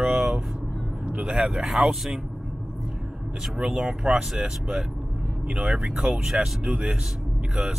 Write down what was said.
Of? Do they have their housing? It's a real long process, but you know, every coach has to do this because